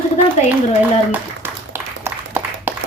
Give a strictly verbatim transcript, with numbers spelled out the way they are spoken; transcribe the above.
தான் தயங்குறோம் எல்லாருமே.